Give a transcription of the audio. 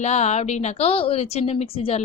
அப்படின்னாக்கா ஒரு சின்ன மிக்ஸி ஜாரில்.